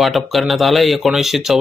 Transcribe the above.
वाटप करण्यात आलं. 1900.